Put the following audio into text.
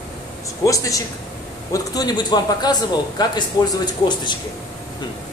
С косточек. Вот кто-нибудь вам показывал, как использовать косточки?